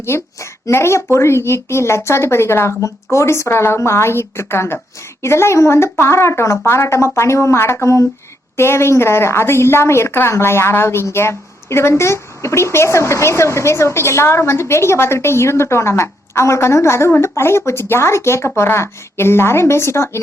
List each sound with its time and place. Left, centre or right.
0.0 s a child's voice: left